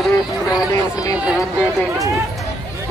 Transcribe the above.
वाले अपनी जान दे देंगे।